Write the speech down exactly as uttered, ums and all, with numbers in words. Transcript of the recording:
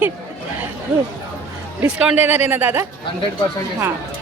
Discount देणार आहे ना दादा? Hundred percent. हां.